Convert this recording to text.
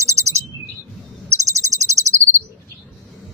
(no speech)